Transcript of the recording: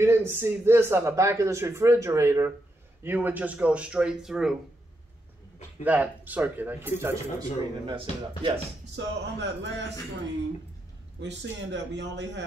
You didn't see this on the back of this refrigerator, you would just go straight through that circuit. I keep touching the screen and messing it up. Yes? So on that last screen, we're seeing that we only